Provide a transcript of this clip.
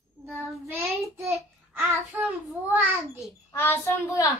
Здравейте, аз съм Влади. Аз съм Боян.